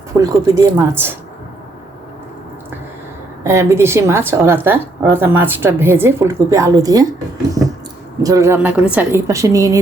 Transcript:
ফুলকপি দিয়ে মাছ, বিদেশি মাছ অরাতা মাছটা ভেজে ফুলকপি আলু দিয়ে ঝোল রান্না করেছি। আর এই পাশে নিয়ে।